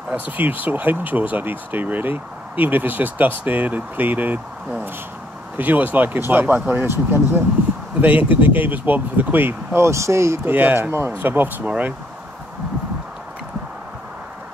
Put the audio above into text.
There's a few sort of home chores I need to do, really. Even if it's just dusting and cleaning. Yeah. Because you know what it's like in my... It's not bank holiday this weekend, is it? They gave us one for the Queen. Oh, I see. You've got tomorrow. So I'm off tomorrow.